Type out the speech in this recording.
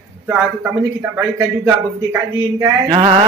Terutamanya kita berikan juga birthday Kak Lin kan.